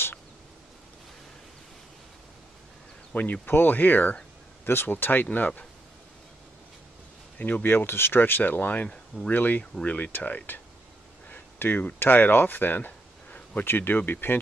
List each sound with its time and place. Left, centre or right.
3.2 s speech: left
4.6 s speech: left
4.9 s speech: left
7.3 s speech: left
7.6 s speech: left
8.8 s speech: centre
9.3 s speech: left
9.8 s speech: left
11.5 s a sound: left
12.0 s speech: left